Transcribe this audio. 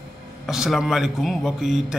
Asalaamaaleykum mbokk yi.